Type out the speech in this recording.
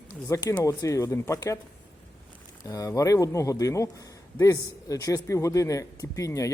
Закинув оцей один пакет, варив одну годину. Десь через півгодини кипіння.